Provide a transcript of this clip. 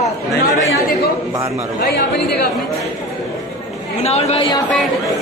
नहीं, यहाँ देखो। बाहर मारो। भाई यहाँ पे नहीं देखा आपने। मुनावर भाई यहाँ पे।